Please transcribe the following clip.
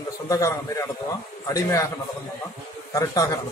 சொந்தக்காரங்க மாரி நடத்துவான், அடிமையாக நடத்த மாட்டான், கரெக்டாக நடத்துவான்.